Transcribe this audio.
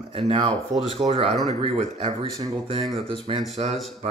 And now, full disclosure, I don't agree with every single thing that this man says, but